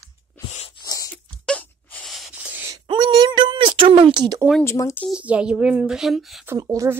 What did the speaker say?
We named him Mr. Monkey, the orange monkey. Yeah, you remember him from older